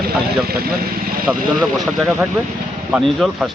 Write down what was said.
আইস জল থাকবেন, তাদের জন্য একটা বসার জায়গা থাকবে, পানীয় জল, ফার্স্ট।